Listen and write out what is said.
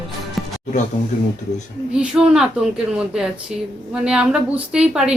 কতটা আতঙ্কের মধ্যে রয়েছে? ভীষণ আতঙ্কের মধ্যে আছি, মানে আমরা বুঝতেই পারি।